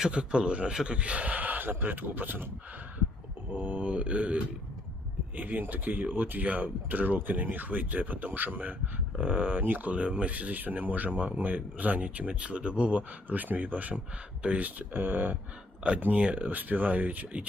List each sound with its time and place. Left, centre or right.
0.1 s speech: right
0.7 s a man's voice: centre
0.9 s speech: right
3.5 s speech: right
5.4 s speech: right
14.9 s speech: right